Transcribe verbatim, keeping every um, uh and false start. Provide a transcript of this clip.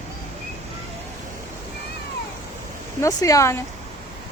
Nasıl yani?